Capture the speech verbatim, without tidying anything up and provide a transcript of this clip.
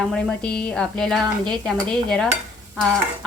त्यामुळे मग ती आपल्याला म्हणजे त्यामध्ये जरा.